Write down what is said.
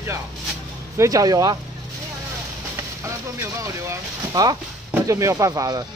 水饺有啊。他说没有帮我留啊。啊，那就没有办法了。